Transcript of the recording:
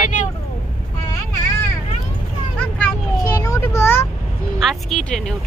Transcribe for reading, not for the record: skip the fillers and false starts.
আজকেই ট্রেনে উঠবো।